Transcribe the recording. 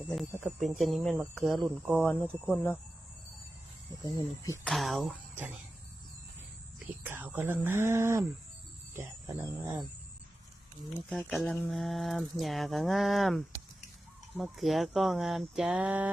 มันก็เป็นจะนี้แม่นมะเขือรุ่นก่อนเนาะทุกคนเนาะ แล้วก็เงินพริกขาวจ้ะนี่ พริกขาวกำลังงาม จ้ะกำลังงาม เห็นไหมคะกำลังงามหญ้าก็งาม มะเขือก็งามจ้า